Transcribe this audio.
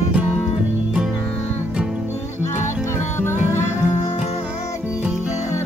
(no speech)